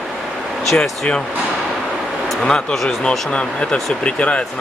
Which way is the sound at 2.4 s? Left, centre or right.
Centre.